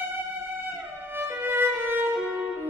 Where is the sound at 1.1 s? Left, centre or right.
Right.